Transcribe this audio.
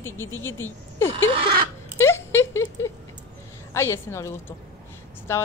Tiqui, tiqui, tiqui. Ay, ese no le gustó. Estaba